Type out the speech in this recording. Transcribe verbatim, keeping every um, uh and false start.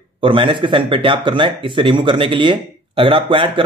और माइनस के साइन पे टैप करना है इससे रिमूव करने के लिए। अगर आपको ऐड करना।